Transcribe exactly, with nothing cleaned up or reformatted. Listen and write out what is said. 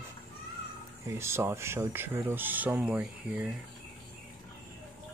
A soft shell turtle somewhere here.